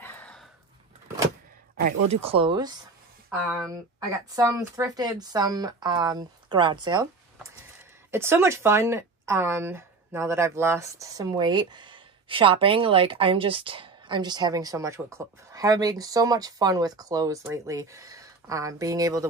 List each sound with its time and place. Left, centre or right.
0.0 s a sound: centre
2.0 s speech: right
2.2 s speech: centre
4.4 s speech: centre
8.1 s speech: centre